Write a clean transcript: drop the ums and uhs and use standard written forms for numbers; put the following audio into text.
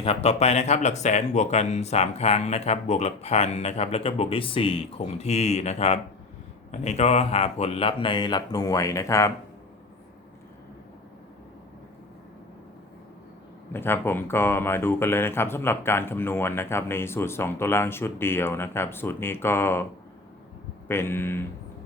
ครับต่อไปนะครับหลักแสนบวกกัน 3 ครั้งนะครับ บวกหลักพันนะครับ แล้วก็บวกด้วย4คงที่นะครับ อันนี้ก็หาผลลัพธ์ในหลักหน่วยนะครับ ผมก็มาดูกันเลยนะครับสำหรับการคำนวณนะครับในสูตร 2 ตัวล่างชุดเดียวนะครับ สูตรนี้ก็ เป็น